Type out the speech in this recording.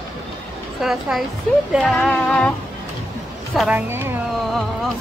Selesai sudah. Sarangeo.